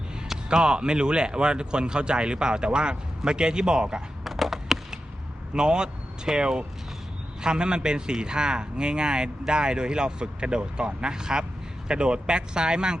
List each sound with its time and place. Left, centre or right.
0.4 s speech: right
4.2 s a sound: centre
5.5 s speech: right